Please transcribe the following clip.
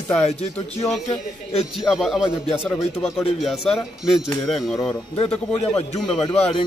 Chitae chiaito chioke echi abanyabiasara baito bakore ebiasara na enchera ere eng'ororo. Ndagete koboria abajumbe baria barenge.